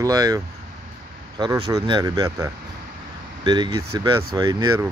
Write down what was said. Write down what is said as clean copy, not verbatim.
Желаю хорошего дня, ребята. Берегите себя, свои нервы.